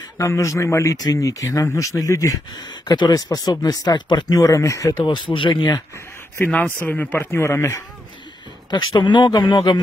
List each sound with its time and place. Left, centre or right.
0.2 s speech: left
0.9 s speech: left
2.7 s speech: left
4.4 s speech: left
5.0 s speech: left
6.4 s speech: centre; by 7.8 s left
8.6 s speech: left